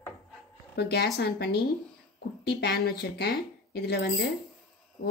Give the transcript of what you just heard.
இப்போ case on பண்ணி குட்டி பேன் வச்சுருக்கேன். இதில் வந்து